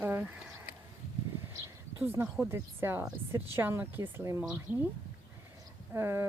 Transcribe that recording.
Тут знаходиться сірчано-кислий магній.